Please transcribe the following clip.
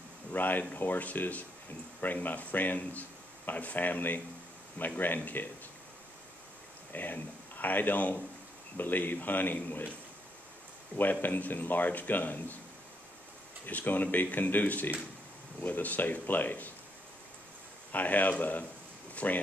Ride horses and bring my friends, my family, my grandkids. And I don't believe hunting with weapons and large guns is going to be conducive with a safe place. I have a friend.